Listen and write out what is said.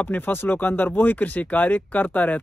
अपनी फसलों के अंदर वही कृषि कार्य करता रहता।